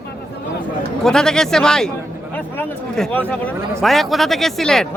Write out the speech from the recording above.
কোথা থেকে এসছে ভাই? ভাইয়া কোথা থেকে এসেছিলেন?